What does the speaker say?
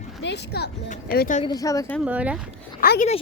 5 katlı. Evet arkadaşlar, bakın böyle. Arkadaşlar.